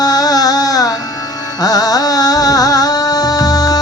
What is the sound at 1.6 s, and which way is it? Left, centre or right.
Music, left.